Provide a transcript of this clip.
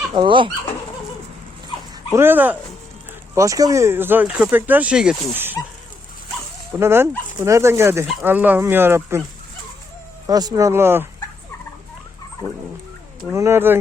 Allah. Buraya da başka bir köpekler şey getirmiş. Bu ne lan? Bu nereden geldi? Allah'ım ya Rabbim. Hasbinallah. Bunu nereden